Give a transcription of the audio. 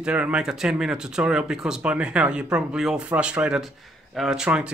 There and make a 10-minute tutorial because by now you're probably all frustrated trying to